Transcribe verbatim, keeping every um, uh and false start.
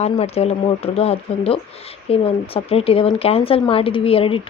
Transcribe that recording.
On ಮಾಡ್ತೀವಲ್ಲ ಮೋಟ್ರದ್ದು, ಅದೊಂದು ಇನ್ನೊಂದು ಸಪ್ರೇಟ್ ಇದೆ. ಒಂದು ಕ್ಯಾನ್ಸಲ್ ಮಾಡಿದ್ವಿ, ಎರಡು.